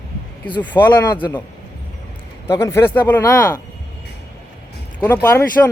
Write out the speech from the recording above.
কিছু ফল আনার জন্য। তখন ফেরেশতা বলে, না, কোনো পারমিশন।